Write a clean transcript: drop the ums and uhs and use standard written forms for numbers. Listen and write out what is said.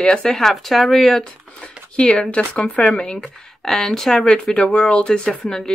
Yes, I have Chariot here, just confirming, and Chariot with the World is definitely.